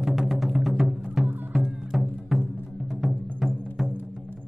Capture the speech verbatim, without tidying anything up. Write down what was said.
(no speech)